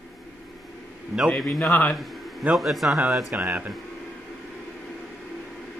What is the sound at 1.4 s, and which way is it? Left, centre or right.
Speech, centre.